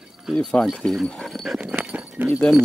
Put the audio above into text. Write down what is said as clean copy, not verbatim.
Ich fangt ihn. Jeden.